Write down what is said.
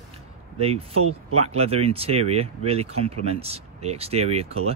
The full black leather interior really complements the exterior colour.